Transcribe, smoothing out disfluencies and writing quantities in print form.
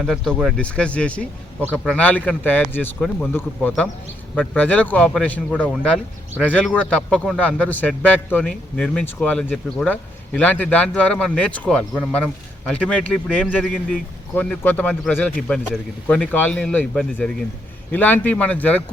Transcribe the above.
అందరితో కూడా డిస్కస్ చేసి ఒక ప్రణాళికను తయారు చేసుకొని ముందుకు పోతాం. బట్ ప్రజలకు ఆపరేషన్ కూడా ఉండాలి. ప్రజలు కూడా తప్పకుండా అందరూ సెట్ బ్యాక్తోని నిర్మించుకోవాలని చెప్పి కూడా ఇలాంటి దాని ద్వారా మనం నేర్చుకోవాలి. మనం అల్టిమేట్లీ ఇప్పుడు ఏం జరిగింది, కొంతమంది ప్రజలకు ఇబ్బంది జరిగింది, కొన్ని కాలనీల్లో ఇబ్బంది జరిగింది. ఇలాంటి మనం.